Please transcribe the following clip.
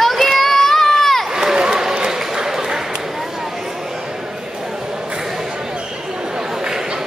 Go get it!